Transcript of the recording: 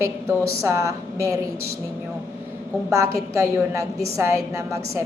Epekto sa marriage ninyo. Kung bakit kayo nag-decide na mag